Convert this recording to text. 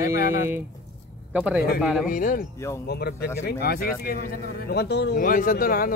Ikaw pare, ano pangalan mo? Yung Mamarab dyan kami. Ah, sige, sige, minsan to. Lukan to, no. Minsan to na ano.